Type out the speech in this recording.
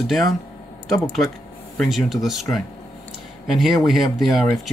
Down, double click, brings you into the screen. And here we have the RFG.